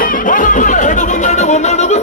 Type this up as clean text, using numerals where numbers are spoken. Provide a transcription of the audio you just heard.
నడువు నడువు నడువు.